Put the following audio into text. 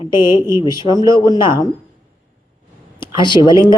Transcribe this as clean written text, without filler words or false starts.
అంటే ఈ విశ్వంలో ఉన్న ఆ శివలింగ.